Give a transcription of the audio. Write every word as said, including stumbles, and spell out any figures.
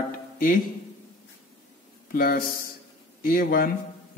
A plus A one.